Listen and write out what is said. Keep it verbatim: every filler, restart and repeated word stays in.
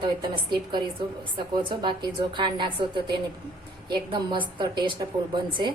હોય તમે સ્કીપ કરી શકો છો. બાકી જો ખાંડ નાખશો તો તેની એકદમ મસ્ત ટેસ્ટફુલ બનશે.